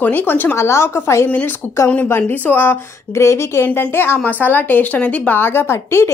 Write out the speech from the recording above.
కొంచెం అలా ఒక 5 మినిట్స్ కుక్ అవనివ్వండి. సో ఆ గ్రేవీకి ఏంటంటే ఆ మసాలా టేస్ట్ అనేది బాగా పట్టి.